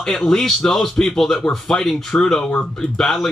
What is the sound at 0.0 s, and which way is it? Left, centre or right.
A man's voice, centre.